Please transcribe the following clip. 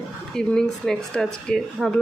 Evening স্ন্যাক্সটা আজকে ভাবলাম।